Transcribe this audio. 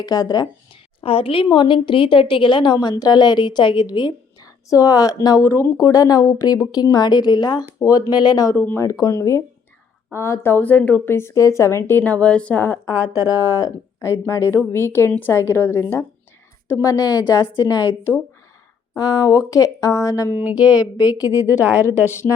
ಬೇಕಾದರೆ. Early morning 3:30ಗೆಲ್ಲ ನಾವು ಮಂತ್ರಾಲಯ reach ಆಗಿದ್ವಿ. So ನಾವು ರೂಮ್ ಕೂಡ ನಾವು ಪ್ರೀ ಬುಕ್ಕಿಂಗ್ ಮಾಡಿರಲಿಲ್ಲ, ಹೋದ್ಮೇಲೆ ನಾವು ರೂಮ್ ಮಾಡ್ಕೊಂಡ್ವಿ. 1000 ರುಪೀಸ್ಗೆ 17 ಅವರ್ಸ್ ಆ ಥರ ಇದು ಮಾಡಿದ್ರು. ವೀಕೆಂಡ್ಸ್ ಆಗಿರೋದ್ರಿಂದ ತುಂಬಾ ಜಾಸ್ತಿನೇ ಆಯಿತು. ಓಕೆ, ನಮಗೆ ಬೇಕಿದ್ದಿದ್ದು ರಾಯರ ದರ್ಶನ.